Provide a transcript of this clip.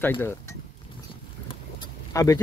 在的。啊，袂。